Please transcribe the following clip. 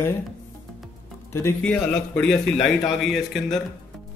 तो देखिए अलग बढ़िया सी लाइट आ गई है इसके अंदर।